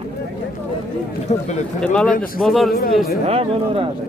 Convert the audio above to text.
Молодец, bozoringizni bersin. Ha, bo'laveradi.